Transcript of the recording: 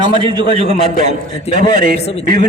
সামাজিক যোগাযোগের মাধ্যম ব্যবহারে বিভিন্ন।